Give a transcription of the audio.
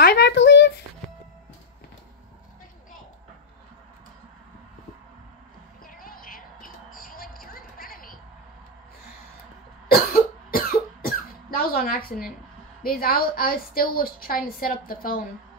I believe. That was on accident. Because I still was trying to set up the phone.